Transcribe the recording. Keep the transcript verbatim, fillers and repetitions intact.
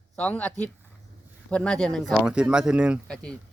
สองอาทิตย์เพิ่นมาเทื่อหนึงครับ สองอาทิตย์มาทีหนึง ก็สิ